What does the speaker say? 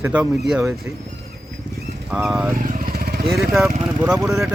সেটাও মিডিয়া হয়েছে। আর এর এটা মানে বরাবরের এটা।